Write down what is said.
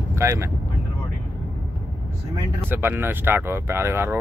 काय में? Under body में। सीमेंट से बनना स्टार्ट हो प्यारे रोड।